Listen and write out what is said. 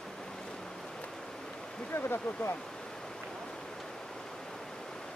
Mike ko da ko tuan.